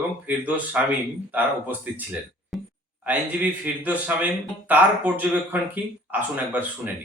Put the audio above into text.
ফিরদৌস শামীম তারা উপস্থিত ছিলেন। আইনজীবী ফিরদৌস শামীম তার পর্যবেক্ষণ কি, আসুন একবার শুনে নিই।